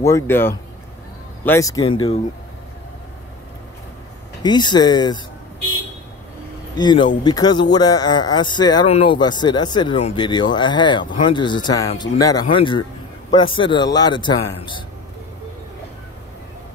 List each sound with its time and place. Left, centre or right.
0.0 s a man's voice: centre
4.4 s a man's voice: centre
6.8 s a man's voice: centre